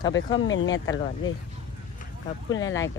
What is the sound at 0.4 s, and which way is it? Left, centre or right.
Speech, left.